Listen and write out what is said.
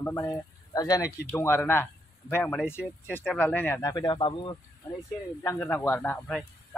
ओमफ्राय माने दा जायनाखि दं आरोना, ओमफ्राय आं माने एसे टेस्ट ड्राइभ लालायनाय आरोना। फैदो बाबु, माने एसे दांग्रोनांगौ आरोना। ओमफ्राय।